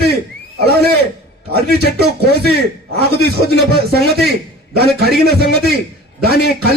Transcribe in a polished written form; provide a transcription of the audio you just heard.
అలానే అరటి చెట్టు కోసి ఆకు తీసుకొచ్చిన సంగతి, దాన్ని కడిగిన సంగతి, దాన్ని.